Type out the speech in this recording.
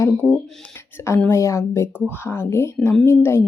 ಅನ್ವಯ ಆಗಬೇಕು. ಹಾಗೆ ನಮ್ಮಿಂದ.